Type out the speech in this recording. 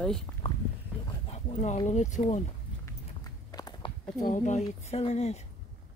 Look at that one all on its own. It's all by itself, isn't it?